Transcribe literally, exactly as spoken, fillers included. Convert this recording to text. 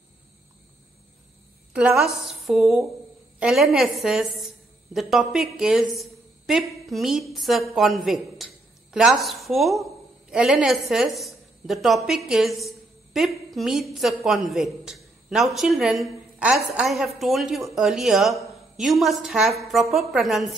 Class four L N S S, the topic is Pip Meets a Convict. Class four L N S S, the topic is Pip Meets a Convict. Now children, as I have told you earlier, you must have proper pronunciation.